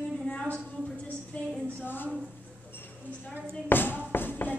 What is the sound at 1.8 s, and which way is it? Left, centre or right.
Speech, left.